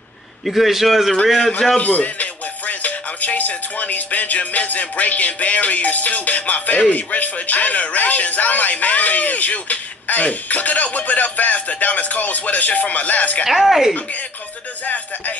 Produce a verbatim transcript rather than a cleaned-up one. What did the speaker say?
You couldn't show us a real jumper. With friends. I'm chasing twenties, Benjamins, and breaking barriers too. My family hey. Rich for generations. I might marry a Jew. Hey, hey, cook it up, whip it up faster. Diamonds cold, sweater shit from Alaska. Hey, I'm getting close to disaster. Hey.